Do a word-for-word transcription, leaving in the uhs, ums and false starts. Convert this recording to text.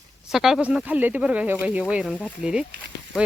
सकाळपासून खाल्ले ते बरं का. हे बघा, हे वैरण घातलेली.